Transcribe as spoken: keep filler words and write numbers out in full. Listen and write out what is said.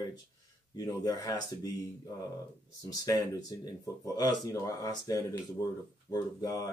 You know, there has to be uh, some standards. And, and for, for us, you know, our, our standard is the word of, word of God.